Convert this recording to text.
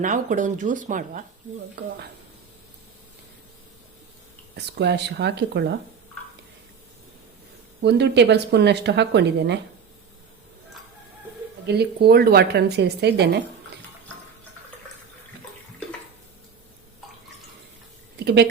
ನಾವು ಕೂಡ ಒಂದು ಜ್ಯೂಸ್ ಮಾಡುವ. ಇವಾಗ ಸ್ಕ್ವ್ಯಾಶ್ ಹಾಕಿಕೊಳ್ಳುವ. 1 ಟೇಬಲ್ ಸ್ಪೂನ್ನಷ್ಟು ಹಾಕ್ಕೊಂಡಿದ್ದೇನೆ. ಇಲ್ಲಿ ಕೋಲ್ಡ್ ವಾಟರನ್ನು ಸೇರಿಸ್ತಾ ಇದ್ದೇನೆ. ಇದಕ್ಕೆ.